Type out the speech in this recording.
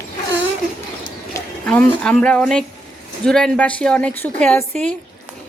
আমরা অনেক জুরাইনবাসী অনেক সুখে আছি।